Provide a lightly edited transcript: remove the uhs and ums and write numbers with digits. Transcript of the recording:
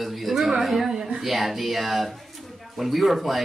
We were here, yeah. Yeah, when we were playing.